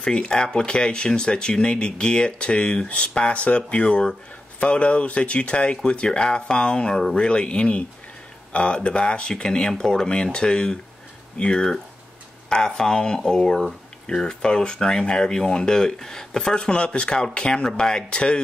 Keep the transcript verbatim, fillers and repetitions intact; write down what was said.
Applications that you need to get to spice up your photos that you take with your iPhone, or really any uh, device. You can import them into your iPhone or your PhotoStream, however you want to do it. The first one up is called Camera Bag two.